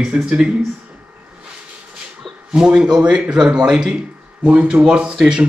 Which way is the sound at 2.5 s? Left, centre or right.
Centre.